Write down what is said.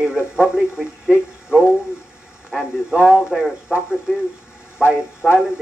A republic which shakes thrones and dissolves aristocracies by its silent